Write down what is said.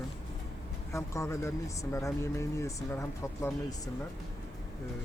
Hem kahvelerini içsinler, hem yemeğini yesinler, hem tatlarını içsinler.